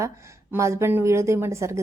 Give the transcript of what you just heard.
మా husband video తీయమంటే సరిగ్గా.